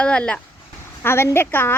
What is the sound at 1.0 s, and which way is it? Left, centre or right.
Speech, left.